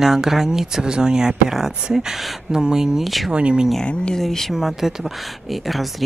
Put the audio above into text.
Граница в зоне операции, но мы ничего не меняем, независимо от этого, и